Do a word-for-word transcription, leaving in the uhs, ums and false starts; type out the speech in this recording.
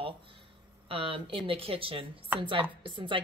Um, in the kitchen since I've since I